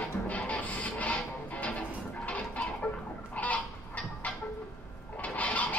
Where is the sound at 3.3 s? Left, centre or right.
Left.